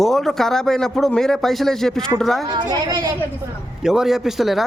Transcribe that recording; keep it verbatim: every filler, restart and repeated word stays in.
Board ఖరాబ్ అయినప్పుడు మీరే పైసలు వేసి చేపించుకుంటారా? ఎవరు చేపిస్తలేరా?